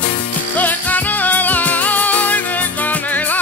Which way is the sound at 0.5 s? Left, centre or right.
Left.